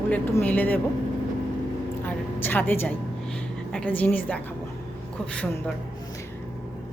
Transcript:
ওগুলো একটু মেলে দেব। আর ছাদে যাই, একটা জিনিস দেখাবো, খুব সুন্দর।